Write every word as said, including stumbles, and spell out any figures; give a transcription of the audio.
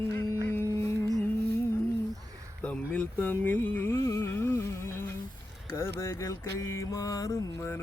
തമ്മിൽ തമ്മിൽ കഥകൾ കൈമാറും.